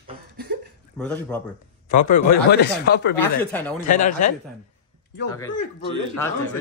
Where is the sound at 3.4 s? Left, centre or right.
Centre.